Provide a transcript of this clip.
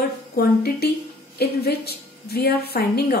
Quantity in which we are finding